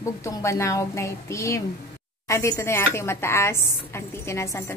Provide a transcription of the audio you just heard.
Bugtong banawag na itim. Andito na yung ating mataas, ang titi ng Santo.